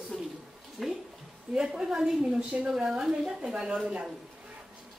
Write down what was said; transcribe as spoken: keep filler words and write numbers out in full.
Sub I, ¿sí? Y después van disminuyendo gradualmente hasta el valor de la U.